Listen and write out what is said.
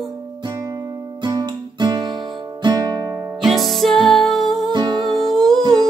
You're so.